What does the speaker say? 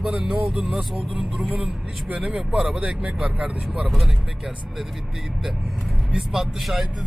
Arabanın ne olduğunu, nasıl olduğunun, durumunun hiçbir önemi yok. Bu arabada ekmek var kardeşim. Bu arabadan ekmek yersin dedi. Bitti gitti. İspatlı şahitli.